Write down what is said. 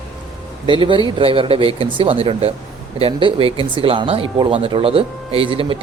Delivery ഡ്രൈവറുടെ vacancy വന്നിട്ടുണ്ട്. രണ്ട് വേക്കൻസികളാണ് ഇപ്പോൾ വന്നിട്ടുള്ളത്. Age limit.